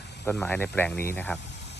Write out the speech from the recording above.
ต้นไม้ในแปลงนี้นะครับ